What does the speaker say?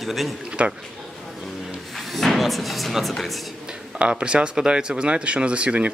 Годині? Так. 17, 17:30. А присяга складається, ви знаєте, що на засіданні?